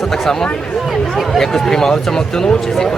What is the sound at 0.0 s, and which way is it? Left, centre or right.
Speech, centre.